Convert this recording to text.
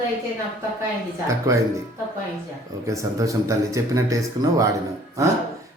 అయితే నాకు తక్కువ అయింది సార్. తక్కువైంది. తక్కువ అయింది సార్. ఓకే, సంతోషం తల్లి. చెప్పినట్టు వేసుకున్నావు, వాడినావు. ఆ?